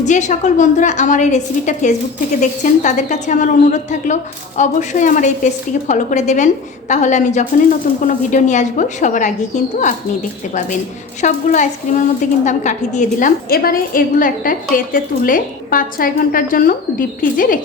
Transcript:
যে সকল বন্ধুরা আমার এই রেসিপিটা ফেসবুক থেকে দেখছেন তাদের কাছে আমার অনুরোধ থাকলো অবশ্যই আমার এই পেজটিকে ফলো করে দেবেন, তাহলে আমি যখনই নতুন কোনো ভিডিও নিয়ে আসবো সবার আগে কিন্তু আপনি দেখতে পাবেন। সবগুলো আইসক্রিমের মধ্যে কিন্তু আমি কাঠি দিয়ে দিলাম। এবারে এগুলো একটা ট্রেতে তুলে 5-6 ঘন্টার জন্য ডিপ ফ্রিজে রেখে